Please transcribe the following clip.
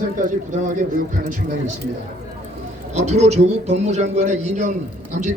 까지 부당하게 모욕하는 측면이 있습니다. 앞으로 조국 법무장관의 2년 남짓.